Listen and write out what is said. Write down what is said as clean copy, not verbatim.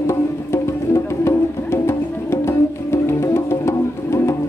(no speech)